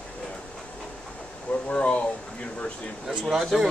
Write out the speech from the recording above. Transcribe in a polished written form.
Yeah. We're all university employees. That's what I do.